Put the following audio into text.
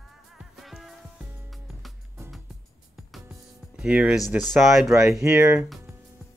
Here is the side right here.